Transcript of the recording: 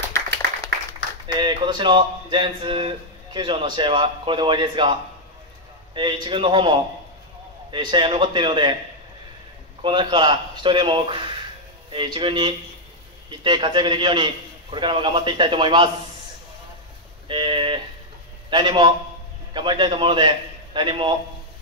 今年のジャイアンツ球場の試合はこれで終わりですが、一軍の方も、試合が残っているので、この中から一人でも多く、一軍に行って活躍できるように、これからも頑張っていきたいと思います。来年も頑張りたいと思うので、来年も。